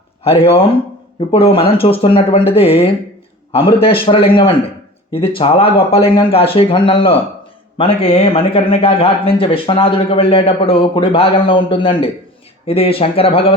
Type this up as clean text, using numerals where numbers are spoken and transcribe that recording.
హరి ఓం. ఇప్పుడు మనం చూస్తున్నటువంటిది అమృతేశ్వర లింగం అండి. ఇది చాలా గొప్ప లింగం కాశీఖండంలో. మనకి మణికర్ణికా ఘాట్ నుంచి విశ్వనాథుడికి వెళ్ళేటప్పుడు కుడి భాగంలో ఉంటుందండి. ఇది శంకర భగవత్.